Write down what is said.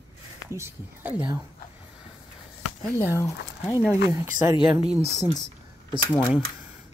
You see, hello. Hello. I know you're excited. You haven't eaten since this morning.